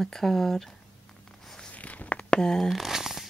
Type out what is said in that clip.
The card there.